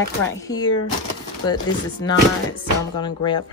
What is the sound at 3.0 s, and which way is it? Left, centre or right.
Speech, centre.